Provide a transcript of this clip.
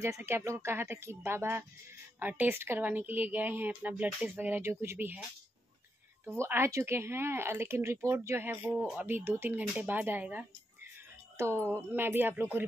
जैसा कि आप लोगों को कहा था कि बाबा टेस्ट करवाने के लिए गए हैं, अपना ब्लड टेस्ट वगैरह जो कुछ भी है, तो वो आ चुके हैं, लेकिन रिपोर्ट जो है वो अभी 2-3 घंटे बाद आएगा। तो मैं भी आप लोग को।